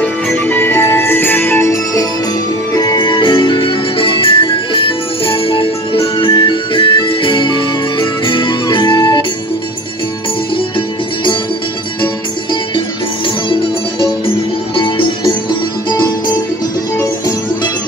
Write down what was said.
(no speech)